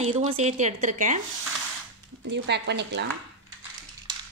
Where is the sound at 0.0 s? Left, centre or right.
Centre.